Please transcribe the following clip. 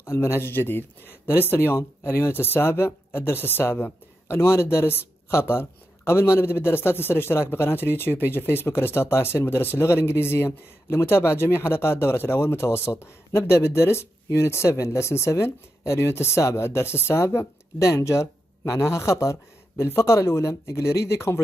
المنهج الجديد. درس اليوم ال unit السابع، الدرس السابع. عنوان الدرس خطر. قبل ما نبدأ بالدرس، لا تنسى الاشتراك بقناة اليوتيوب، page الفيسبوك الأستاذ طه حسين مدرس اللغة الإنجليزية، لمتابعة جميع حلقات دورة الأول متوسط. نبدأ بالدرس unit 7 lesson 7، ال unit السابع، الدرس السابع، danger معناها خطر. بالفقرة الأولى يقول لي read the.